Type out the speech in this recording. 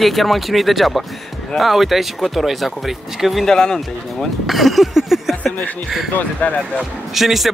Chiar m-am chinuit degeaba. Da. A, uite, aici și cotorul aici, dacă vrei. Deci că vin de la nuntă, ești nebun? Ca să-mi și niște doze de alea de... Și niște.